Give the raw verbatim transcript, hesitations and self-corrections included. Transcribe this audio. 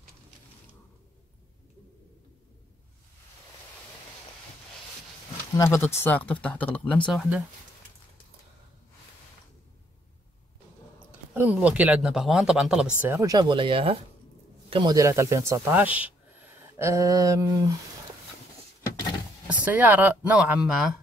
نافذة السائق تفتح وتغلق بلمسة واحدة. الوكيل عندنا بهوان، طبعا طلب السيارة وجابوا لي إياها كموديلات ألفين وتسعة عشر. السيارة نوعا ما.